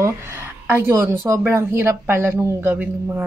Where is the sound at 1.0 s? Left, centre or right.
Right.